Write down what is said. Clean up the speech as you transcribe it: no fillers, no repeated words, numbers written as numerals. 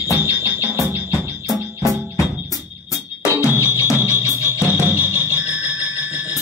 (no speech)